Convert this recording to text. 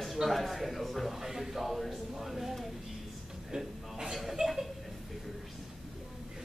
Swear I've spent over $100 on DVDs and manga and figures.